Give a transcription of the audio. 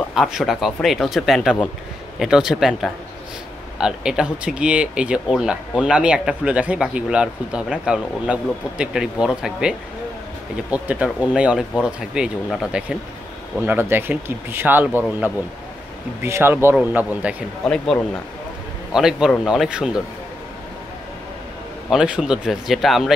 800 টাকা অফারে। এটা হচ্ছে প্যান্টা বোন, এটা হচ্ছে প্যান্টা। আর এটা হচ্ছে গিয়ে এই যে ওড়না, ওড়না আমি একটা খুলে দেখাই, বাকিগুলো আর খুলতে হবে না, কারণ ওড়নাগুলো প্রত্যেকটারই বড় থাকবে। এই যে প্রত্যেকটার ওড়নাই অনেক বড় থাকবে। এই যে ওড়নাটা দেখেন, ওড়নাটা দেখেন কি বিশাল বড় ওড়না বোন, কি বিশাল বড় ওড়না বোন, দেখেন অনেক বড় ওড়না, অনেক বড় ওড়না, অনেক সুন্দর, অনেক সুন্দর ড্রেস, যেটা আমরা।